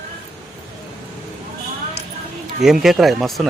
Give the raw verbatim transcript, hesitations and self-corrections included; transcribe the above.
ఏం కేక్ రా, మస్తు.